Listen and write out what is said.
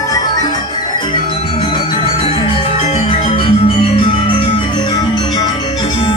(no speech)